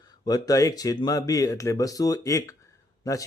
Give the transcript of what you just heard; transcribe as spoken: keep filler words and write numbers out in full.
વત્તા એક છેદમાં બે, એટલે બસો એકના.